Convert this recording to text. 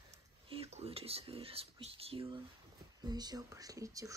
И кудри свои распустила. Ну и все, пошлите в